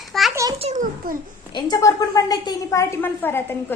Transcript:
Party ಎಂಚ ಉಪ್ಪುನ್? ಎಂಚ ಕೊರ್ಪುನ್ ಬಂದೈತೆ ಇನಿ ಪಾರ್ಟಿ ಮಲ್ಪಾರ ತನಿಕೊ.